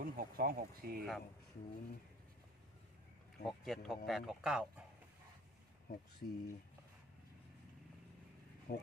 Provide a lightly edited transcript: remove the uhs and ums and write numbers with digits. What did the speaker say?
6264 ครับ 0 67 68 69 64 6